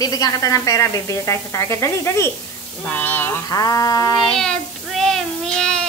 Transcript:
Bibigyan kita ng pera, bibili tayo sa Target. Dali, dali. Bahay.